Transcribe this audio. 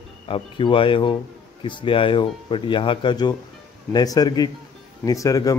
आप क्यों आए हो, किस लिए आए हो, बट यहाँ का जो नैसर्गिक निसर्ग।